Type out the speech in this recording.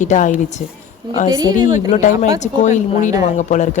கிட்ட ஆயிடுச்சு. சரி, இவ்வளோ டைம் ஆயிடுச்சு, கோயில் மூடிடுவாங்க போல இருக்கு.